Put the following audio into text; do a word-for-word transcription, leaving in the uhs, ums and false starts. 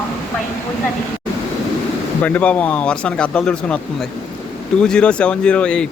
పై ఉన్నది. బండి పాపం వర్షానికి అద్దాలు తుడుచుకుని వస్తుంది. Two zero seven zero eight.